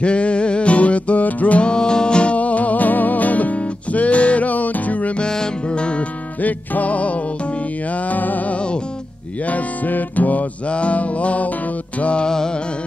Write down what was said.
Kid with the drum. Say, don't you remember they called me Al? Yes, it was Al all the time.